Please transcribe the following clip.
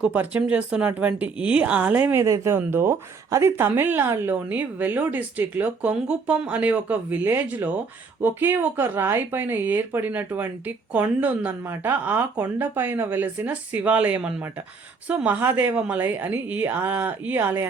పరిచయం చేస్తున్నటువంటి ఈ ఆలయం ఏదైతే ఉందో అది తమిళనాడులోని వెల్లూరు డిస్టిక్లో కొంగుప్పం అనే ఒక విలేజ్లో ఒకే ఒక రాయి పైన ఏర్పడినటువంటి కొండ ఉందన్నమాట. ఆ కొండ పైన వెలసిన శివాలయం అన్నమాట. సో మహాదేవమలై అని ఈ ఆలయాన్ని.